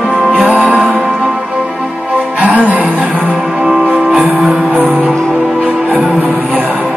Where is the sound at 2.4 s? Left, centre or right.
Right.